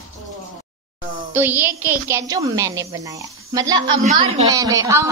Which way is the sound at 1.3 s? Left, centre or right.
Centre.